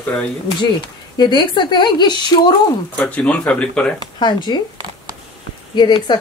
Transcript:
जी ये देख सकते हैं, ये शोरूम पर चिनोन फैब्रिक पर है। हाँ जी, ये देख सकते।